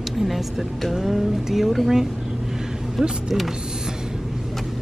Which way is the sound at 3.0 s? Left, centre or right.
Right.